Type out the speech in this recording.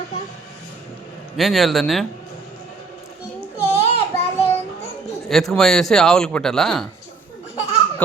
ఏం చేయాలి దాన్ని? ఎత్తుకుపోయేసి ఆవులకు పెట్టాలా?